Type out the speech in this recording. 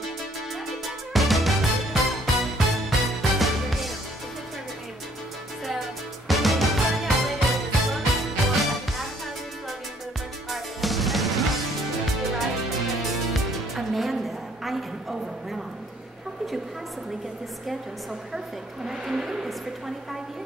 That's exactly right. Good job. Your animal, the picture of your animal. So, and you'll find out later that the slogan or like an advertising slogan for the first part, and then the second part, you're writing a Amanda, I am overwhelmed. How could you possibly get this schedule so perfect when I've been doing this for 25 years?